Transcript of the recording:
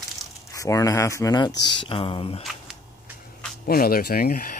4.5 minutes. One other thing.